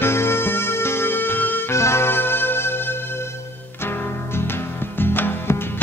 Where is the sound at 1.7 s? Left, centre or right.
Left.